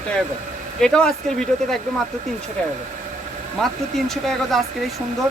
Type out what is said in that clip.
টাকা গজ। এটাও আজকের ভিডিওতে থাকবে মাত্র 300 টাকা গজ, মাত্র 300 টাকা গজ আজকের এই সুন্দর।